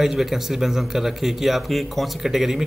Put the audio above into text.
Wise vacancies mention कर रखी है कि आपकी कौन सी कैटेगरी में।